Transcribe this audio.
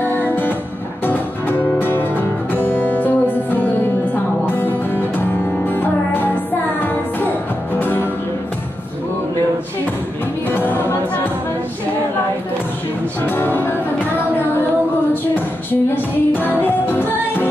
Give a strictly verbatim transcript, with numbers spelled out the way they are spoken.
最后一次副歌，你们唱好不好？二三四。五六七，密密麻麻他们写来的讯息。分分秒秒都过去，需要习惯连。